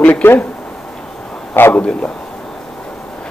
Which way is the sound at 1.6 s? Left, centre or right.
Left.